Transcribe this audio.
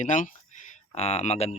Ng magandang.